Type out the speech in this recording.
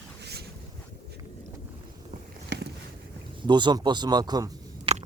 노선 버스만큼.